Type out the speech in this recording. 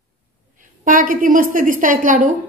पहा किती मस्त दिसत आहेत लाडू.